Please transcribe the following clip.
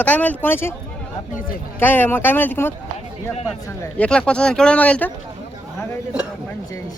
काय मिळेल कोणाची? काय मग, काय मिळेल ती किंमत? 1,05,000. केवढ्या मागेल तर? 85.